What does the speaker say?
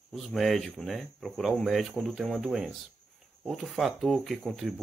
Os médicos, né? Procurar o médico quando tem uma doença. Outro fator que contribui